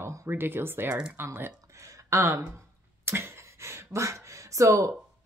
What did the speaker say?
Ridiculous they are unlit. But so